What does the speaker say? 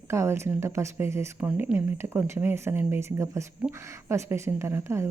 కావాల్సినంత పసుపు వేసేసుకోండి. మేమైతే కొంచెమే వేస్తాను నేను బేసిక్గా పసుపు. పసుపు వేసిన తర్వాత అది.